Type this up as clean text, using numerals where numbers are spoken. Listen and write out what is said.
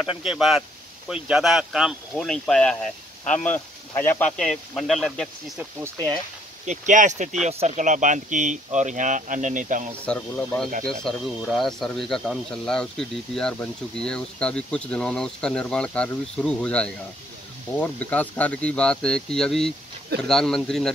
उद्घाटन के बाद कोई ज़्यादा काम हो नहीं पाया है। हम भाजपा के मंडल अध्यक्ष जी से पूछते हैं कि क्या स्थिति है सरकोला बांध की और यहाँ अन्य नेताओं। सरकोला बांध के सर्वे हो रहा है, सर्वे का काम चल रहा है, उसकी DPR बन चुकी है, उसका भी कुछ दिनों में उसका निर्माण कार्य भी शुरू हो जाएगा। और विकास कार्य की बात है कि अभी प्रधानमंत्री।